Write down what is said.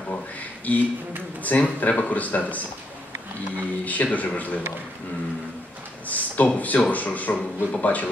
І цим треба користатися. І ще дуже важливо, з того всього, що ви побачили.